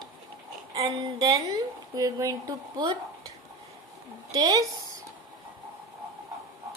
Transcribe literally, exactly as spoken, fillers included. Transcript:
And then we are going to put this.